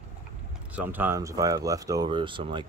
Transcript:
Sometimes if I have leftovers, some like